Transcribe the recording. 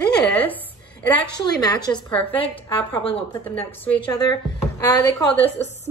This, it actually matches perfect. I probably won't put them next to each other. They call this a